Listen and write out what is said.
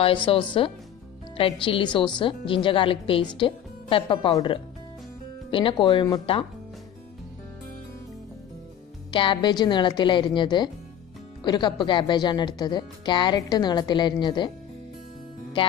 Soya sauce, red chilli sauce, ginger garlic paste, pepper powder, പിന്നെ കോഴിമുട്ട, cabbage നീളത്തിലരിഞ്ഞത്, ഒരു cup ക്യാബേജാണ് എടുത്തത്, carrot നീളത്തിലരിഞ്ഞത്.